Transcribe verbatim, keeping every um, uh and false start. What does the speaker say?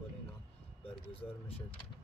اینا برگزار می‌شه.